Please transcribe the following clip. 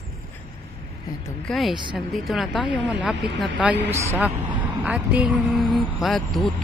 Ito guys, andito na tayo. Malapit na tayo sa ating.